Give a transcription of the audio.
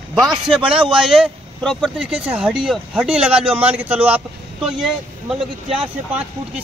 बांस से बना हुआ है ये प्रॉपर तरीके से हड्डी हड्डी लगा लो मान के चलो आप, तो ये मतलब कि 4 से 5 फुट की।